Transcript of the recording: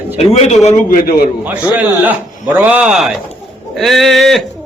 আর উড়াইতে পারবো, ঘুরাইতে পারবো। মাশাআল্লাহ বড় ভাই। এ।